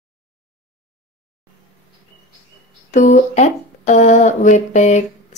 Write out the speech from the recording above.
To add a web page.